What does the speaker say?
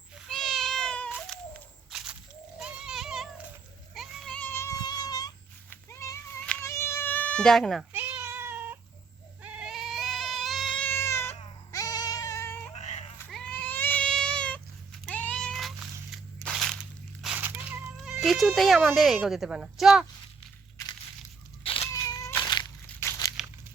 দেখ না। কিছুতেই আমাদের এগোতে পারে না। চ।